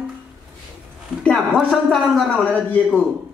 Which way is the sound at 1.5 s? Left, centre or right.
Centre.